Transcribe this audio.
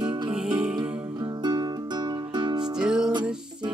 Still the same.